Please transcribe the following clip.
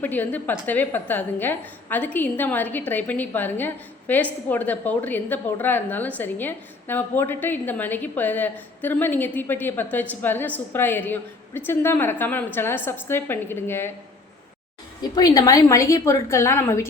தீப்பெட்டி வந்து பத்தவே பத்தாதுங்க. அதுக்கு இந்த மாதிரிக்கு ட்ரை பண்ணி பாருங்கள். ஃபேஸ்க்கு போடுற பவுட்ரு எந்த பவுடராக இருந்தாலும் சரிங்க, நம்ம போட்டுட்டு இந்த மணிக்கு இப்போ திரும்ப நீங்கள் தீப்பெட்டியை பற்ற வச்சு பாருங்கள், சூப்பராக எரியும். பிடிச்சிருந்தா மறக்காமல் நம்ம சேனலை சப்ஸ்கிரைப் பண்ணிக்கிடுங்க. இப்போ இந்த மாதிரி மளிகை பொருட்கள்லாம் நம்ம வீட்டில்.